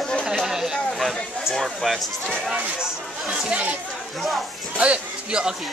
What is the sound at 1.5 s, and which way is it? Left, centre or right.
Speech, centre.